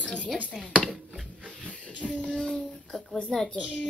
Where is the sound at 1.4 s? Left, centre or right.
Right.